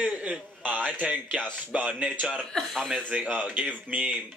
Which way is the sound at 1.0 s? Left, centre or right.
Right.